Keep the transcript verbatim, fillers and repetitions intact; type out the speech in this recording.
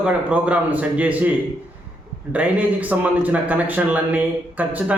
ప్రోగ్రామ్ను సెట్ చేసి డ్రైనేజీకి సంబంధించిన కనెక్షన్లన్నీ ఖచ్చితంగా.